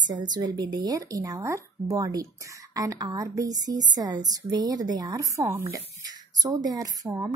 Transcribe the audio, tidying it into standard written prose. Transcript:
Cells will be there in our body, and RBC cells, where they are formed? So they are formed.